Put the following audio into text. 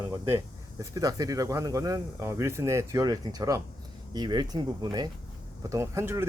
건데, speed axle이라고 하는 거는 윌슨의 dual welting처럼 이 welting 부분에 보통 한 줄로.